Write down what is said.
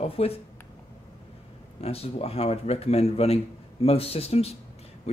Off with. Now, this is how I'd recommend running most systems.